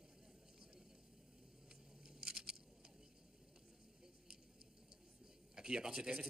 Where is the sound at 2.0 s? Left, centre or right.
Right.